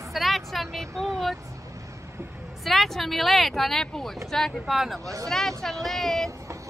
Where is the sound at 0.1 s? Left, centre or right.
Centre.